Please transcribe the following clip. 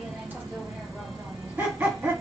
And then comes over here and rubs on me.